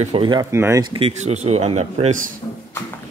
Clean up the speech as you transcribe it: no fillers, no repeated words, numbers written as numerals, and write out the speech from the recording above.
We have nice cakes also under press.